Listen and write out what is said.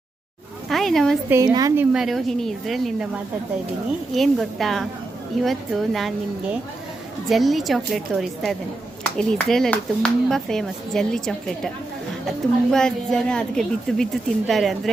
Hi, ನಮಸ್ತೆ. ನಾನು ನಿಮ್ಮ ರೋಹಿಣಿ, ಇಸ್ರೇಲ್ನಿಂದ ಮಾತಾಡ್ತಾ ಇದ್ದೀನಿ. ಏನು ಗೊತ್ತಾ, ಇವತ್ತು ನಾನು ನಿಮಗೆ ಜಲ್ಲಿ ಚಾಕ್ಲೇಟ್ ತೋರಿಸ್ತಾ ಇದ್ದೇನೆ. ಇಲ್ಲಿ ಇಸ್ರೇಲಲ್ಲಿ ತುಂಬ ಫೇಮಸ್ ಜಲ್ಲಿ ಚಾಕ್ಲೇಟ್. ತುಂಬ ಜನ ಅದಕ್ಕೆ ಬಿದ್ದು ಬಿದ್ದು ತಿಂತಾರೆ. ಅಂದರೆ.